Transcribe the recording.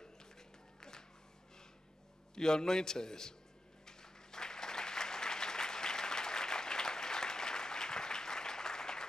You are anointed.